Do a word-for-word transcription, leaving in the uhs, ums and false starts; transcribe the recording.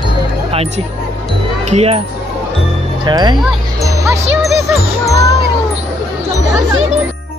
हाँ जी, किया है।